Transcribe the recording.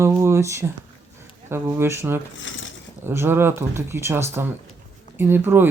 Вулиці. Так обично, як жара, то в такий час там і не пройде.